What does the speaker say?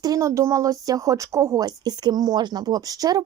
Тріну думалося хоч когось, із ким можна було б щиро.